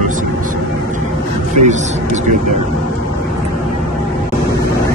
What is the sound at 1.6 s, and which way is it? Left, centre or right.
Speech, right.